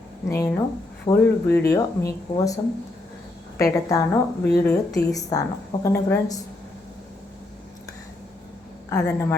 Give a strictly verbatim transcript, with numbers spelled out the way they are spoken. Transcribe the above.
నేను full video మీకోసం పెడతాను, వీడియో తీస్తాను. ఓకేనా ఫ్రెండ్స్? అదన్నమాట.